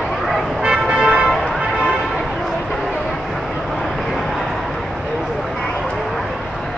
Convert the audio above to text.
(no speech)